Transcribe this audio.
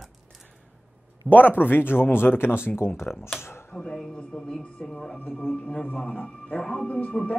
Bora pro vídeo, vamos ver o que nós encontramos. Cobain was the lead singer of the group Nirvana. Their albums were